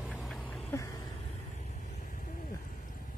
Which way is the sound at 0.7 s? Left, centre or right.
Centre.